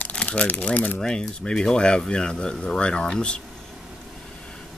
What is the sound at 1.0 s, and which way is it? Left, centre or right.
Speech, centre.